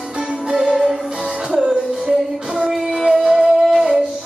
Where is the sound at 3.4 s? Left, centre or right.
Centre.